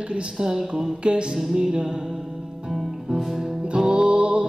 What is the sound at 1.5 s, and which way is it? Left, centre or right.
Speech, centre.